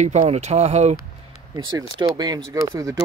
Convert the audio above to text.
Depot on a Tahoe. You can see the steel beams that go through the door.